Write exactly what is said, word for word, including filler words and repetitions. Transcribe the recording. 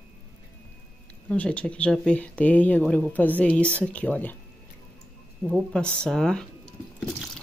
Então, gente, aqui já apertei, agora eu vou fazer isso aqui, olha. Vou passar.